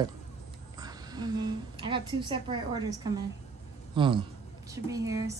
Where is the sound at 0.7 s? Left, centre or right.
Centre.